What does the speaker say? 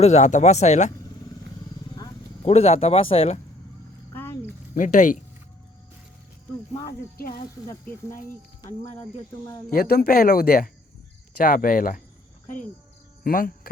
कुठं जाता बसायला? कुठं जाता बसायला? काय नाही. मिठाई. तू माझं चहा सुद्धा पित नाही आणि मला देतो मला. येतो ना प्यायला उद्या, चहा प्यायला. खरे. मग.